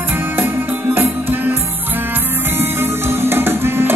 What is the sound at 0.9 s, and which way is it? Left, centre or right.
Music, right.